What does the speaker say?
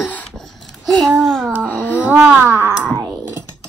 Why?